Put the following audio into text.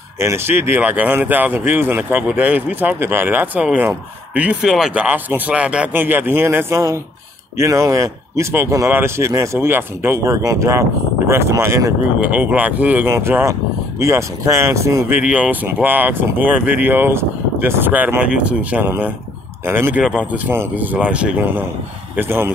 And the shit did like 100,000 views in a couple of days. We talked about it. I told him, do you feel like the ops gonna slide back on you after hearing that song? You know, and we spoke on a lot of shit, man. So we got some dope work gonna drop. The rest of my interview with O Block Hood gonna drop. We got some crime scene videos, some blogs, some board videos. Just subscribe to my YouTube channel, man. Now let me get up out this phone because there's a lot of shit going on. It's the homie.